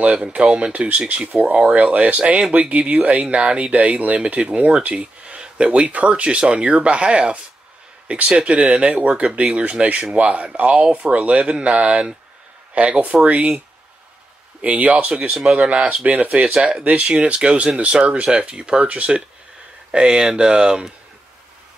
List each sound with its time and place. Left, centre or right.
0.4 s speech: right
0.7 s speech: right
1.8 s speech: right
3.7 s speech: right
14.6 s speech: right
16.5 s speech: right